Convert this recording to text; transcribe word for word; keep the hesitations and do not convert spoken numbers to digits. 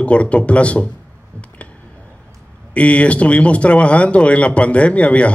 Corto plazo. Y estuvimos trabajando en la pandemia, viajando.